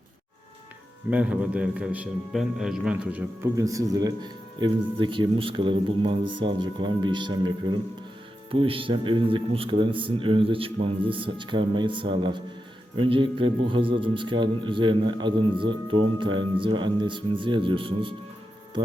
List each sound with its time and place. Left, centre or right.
1.1 s a man's voice: centre; by 18.1 s right